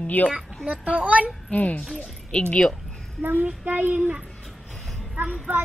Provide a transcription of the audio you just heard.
Igyo. Lutoon. Igyo. Lami kayo na. Tambal.